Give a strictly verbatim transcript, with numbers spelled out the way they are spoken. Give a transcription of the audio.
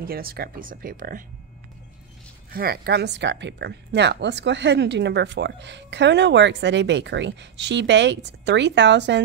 Get a scrap piece of paper. All right, got my scrap paper. Now, let's go ahead and do number four. Kona works at a bakery. She baked three thousand.